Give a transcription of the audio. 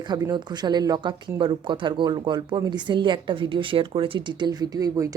লেখা বিনোদ ঘোষালের লকআপ কিংবা রূপকথার গল্প। আমি রিসেন্টলি একটা ভিডিও শেয়ার করেছি, ডিটেল ভিডিও এই বইটা।